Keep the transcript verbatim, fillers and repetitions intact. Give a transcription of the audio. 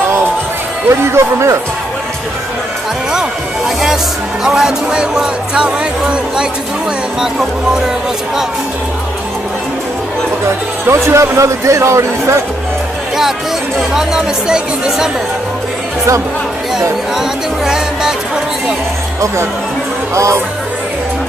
Um, where do you go from here? I don't know. I guess I will have to wait what Top Rank would like to do and my co-promoter, Russell Peltz. Okay. Don't you have another date already set? Yeah, I think, if I'm not mistaken, December. December? Yeah, okay. I think we're heading back to Puerto Rico. Okay. Um,